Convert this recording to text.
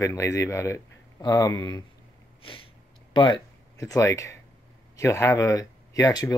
Been lazy about it. But it's like he'll actually be